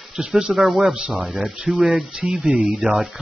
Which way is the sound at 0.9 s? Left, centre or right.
Right.